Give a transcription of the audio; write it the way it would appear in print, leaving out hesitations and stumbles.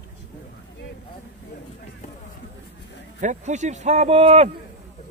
194번.